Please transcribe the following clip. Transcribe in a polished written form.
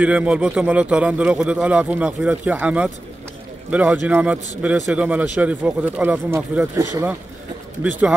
Malbata mala Tarandira Xwedê Teala efû mexfîret ke Hemed. Birê Hacî Nehmet, birê Seyda Mela Şerîf Xwedê Teala efû mexfîret ke inşallah. 27.